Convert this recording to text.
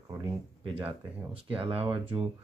Rolling पे जाते हैं। उसके अलावा जो